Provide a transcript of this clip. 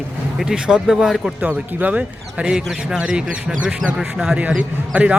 এটি সদ্ব্যবহার করতে হবে। কিভাবে? হরে কৃষ্ণ হরে কৃষ্ণ কৃষ্ণ কৃষ্ণ হরে হরে, হরে রাম।